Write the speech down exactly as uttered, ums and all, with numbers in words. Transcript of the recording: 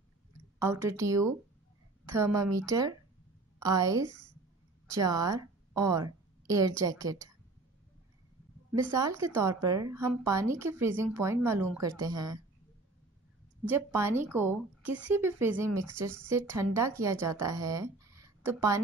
Outer tube, thermometer, ice, jar और air jacket. मिसाल के तौर पर हम पानी के फ्रीजिंग पॉइंट मालूम करते हैं। जब पानी को किसी भी फ्रीजिंग मिक्सचर से ठंडा किया जाता है तो पानी।